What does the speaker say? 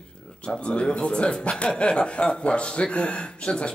W czapce, w płaszczyku, czy coś.